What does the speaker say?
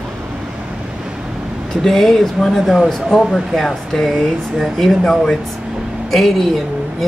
Today is one of those overcast days, even though it's 80 and, you